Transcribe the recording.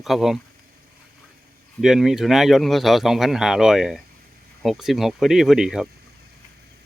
ครับผม เดือนมิถุนายนพศ2566พอดีพอดีครับ